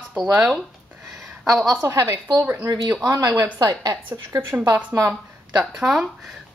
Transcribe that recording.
Below. I will also have a full written review on my website at subscriptionboxmom.com.